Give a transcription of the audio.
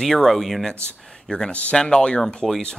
0 units. You're going to send all your employees